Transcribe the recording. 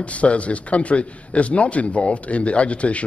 Says his country is not involved in the agitation.